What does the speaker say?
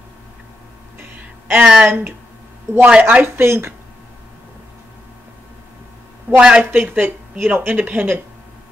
And why I think that, you know, independent